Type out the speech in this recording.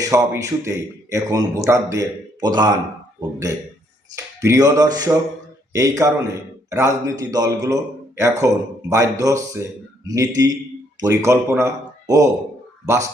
সব ইস্যুতেই এখন ভোটারদের প্রধান উদ্বেগ। প্রিয় দর্শক, এই কারণে রাজনীতি দলগুলো এখন বাধ্য হচ্ছে নীতি, পরিকল্পনা ও।